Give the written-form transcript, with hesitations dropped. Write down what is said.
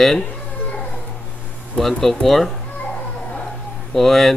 Then 124.